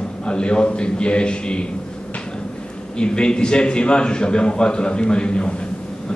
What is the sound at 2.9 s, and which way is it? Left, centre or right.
A man's voice, left.